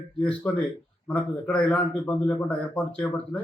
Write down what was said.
చేసుకొని మనకు ఎక్కడ ఎలాంటి ఇబ్బంది లేకుండా ఏర్పాటు చేయబడుతున్నాయి.